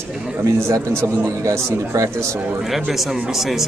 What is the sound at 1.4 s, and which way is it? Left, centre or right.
Speech, right.